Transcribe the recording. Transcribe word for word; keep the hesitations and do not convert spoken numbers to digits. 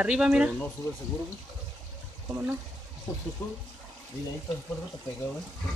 Arriba, mira. Pero no sube el seguro, güey. ¿Cómo no? Mira, ahí está, por eso te pegó, güey.